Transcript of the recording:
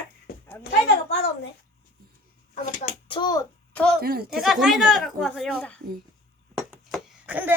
사이다가 빠졌네. 아, 맞다. 제가 사이다 갖고 와서요. 응. 근데.